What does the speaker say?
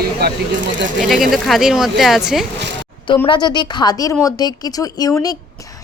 এটা কিন্তু খাদির মধ্যে আছে। তোমরা যদি খাদির মধ্যে কিছু ইউনিক